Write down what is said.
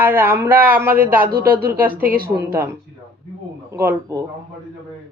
আর আমরা আমাদের দাদু টাদুর কাছ থেকে শুনতাম গল্প।